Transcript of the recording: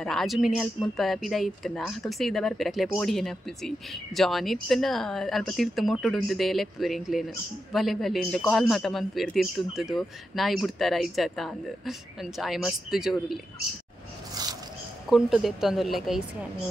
Raju mini ಅಲ್ಪ ಮುಲ್ಪ ಪಿದ ಇತ್ತಂಡ ಅಕಲ್ ಸೀದಾ ಬರ್ಪೇರು ಅಕ್ಲೆ ಪೋಡಿ ಏನಪ್ಪುಜಿ. ಜಾನ್ ಇತ್ತಂಡ ಅಲ್ಪ ತಿರ್ತು ಮೊಟ್ಟುಡುಂತುದೇ ಲೆಪ್ಪುವೆರ್ ಎಂಕ್ಲೇನು ಬಲೆ ಬಲೆ ಇಂದು ಕಾಲ್ ಮಾತ ಮನ್ಪುವೆರ್ ತಿರ್ತುಂತುದು ನಾಯಿ ಬುಡ್ತಾರ ಇಜ್ಜಾತ ಅಂದ್. ಅಂಚ ಆಯ್ ಮಸ್ತ್ ಜೋರುಲ್ಲೆ. ಕುಂಟು ದೆತ್ತೊಂದುಲ್ಲೆ ಗೈಸ್.